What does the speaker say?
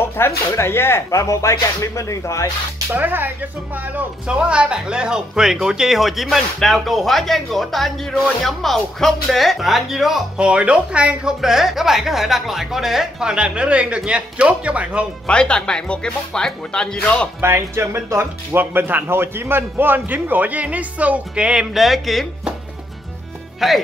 Một thám tử đại gia và một bài cạc liên minh huyền thoại. Tới hàng cho Xuân Mai luôn. Số 2 bạn Lê Hùng, huyện Củ Chi, Hồ Chí Minh. Đào cầu hóa trang gỗ Tanjiro nhóm màu không đế. Tanjiro hội đốt than không đế. Các bạn có thể đặt loại có đế hoặc đặt đế riêng được nha. Chốt cho bạn Hùng. Bay tặng bạn một cái bóc vải của Tanjiro. Bạn Trần Minh Tuấn, quận Bình Thạnh, Hồ Chí Minh. Mô hình kiếm gỗ Zenitsu kèm đế kiếm. Hey.